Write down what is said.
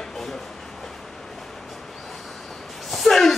Seis.